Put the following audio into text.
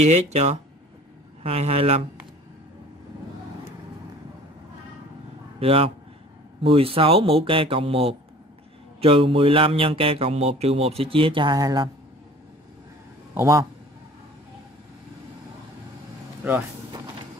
Hết cho 225. Được không? 16 mũ k cộng 1 trừ 15 nhân k cộng 1 trừ 1 sẽ chia cho 225. Đúng không? Rồi.